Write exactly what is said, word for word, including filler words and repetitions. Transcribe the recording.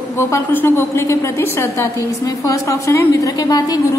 गोपाल कृष्ण गोखले के प्रति श्रद्धा थी। इसमें फर्स्ट ऑप्शन है मित्र के भांति गुरु।